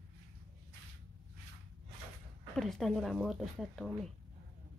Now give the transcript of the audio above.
Prestando la moto está Tommy.